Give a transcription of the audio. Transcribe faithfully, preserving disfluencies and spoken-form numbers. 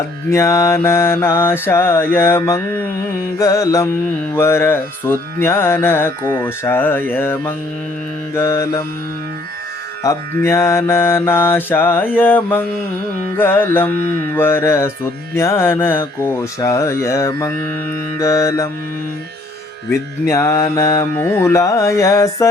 अज्ञाननाशाय मङ्गलं वर सुज्ञानकोशाय मङ्गलम्. अज्ञाननाशाय मङ्गलं वर सुज्ञानकोशाय मङ्गलम्. विज्ञानमूलाय.